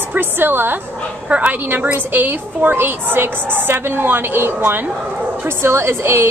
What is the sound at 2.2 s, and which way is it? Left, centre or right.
A woman's voice, right.